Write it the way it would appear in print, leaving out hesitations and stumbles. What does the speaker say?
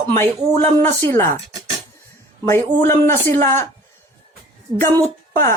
May ulam na sila. May ulam na sila. Gamot pa.